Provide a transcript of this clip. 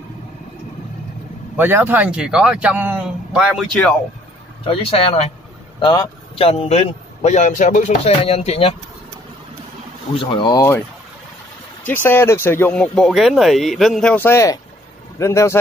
Và giá thành chỉ có 130 triệu cho chiếc xe này. Đó, trần rin. Bây giờ em sẽ bước xuống xe nha anh chị nha. Ui giời ơi. Chiếc xe được sử dụng một bộ ghế nỉ rin theo xe. Rin theo xe.